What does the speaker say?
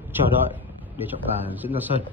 Chờ đợi để trọng tài dẫn ra sân.